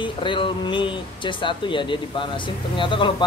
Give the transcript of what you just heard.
Realme C1 ya, dia dipanasin. Ternyata kalau